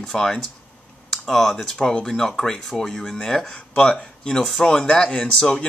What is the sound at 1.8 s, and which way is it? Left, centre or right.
Speech, centre.